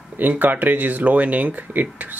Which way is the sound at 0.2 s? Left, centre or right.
Right.